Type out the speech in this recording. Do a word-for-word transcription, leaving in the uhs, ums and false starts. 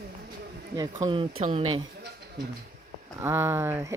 예, 권경래. 아.